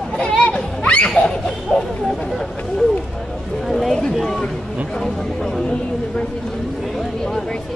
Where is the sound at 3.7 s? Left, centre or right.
Centre.